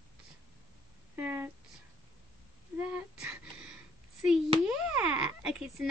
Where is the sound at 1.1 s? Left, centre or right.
Centre.